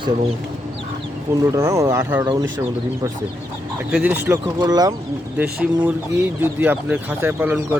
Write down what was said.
এবং 15টা না 18টা 19টার মতো ডিম পারছে। একটা জিনিস লক্ষ্য করলাম, দেশি মুরগি যদি আপনি খাঁচায় পালন করেন।